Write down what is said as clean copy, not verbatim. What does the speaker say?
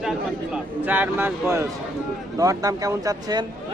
4 মাস বয়স। দরদাম কেমন চাচ্ছেন?